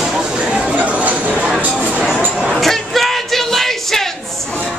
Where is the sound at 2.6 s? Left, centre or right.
Centre.